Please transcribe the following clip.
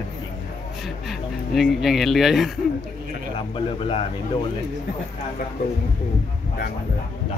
จริง ยังเห็นเรืออยู่ สักลำเบลอเบลาไม่เห็นโดนเลย กระตูมตูมดังเลย